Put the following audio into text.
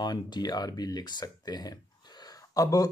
dr भी लिख सकते हैं। अब।